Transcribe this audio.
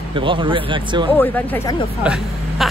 Wir brauchen Reaktionen. Oh, wir werden gleich angefahren.